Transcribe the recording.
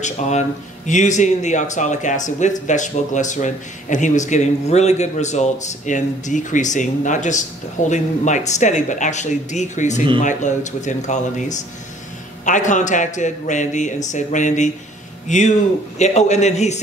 On using the oxalic acid with vegetable glycerin, and he was getting really good results in decreasing, not just holding mite steady, but actually decreasing mite loads within colonies. I contacted Randy and said, Randy, and then he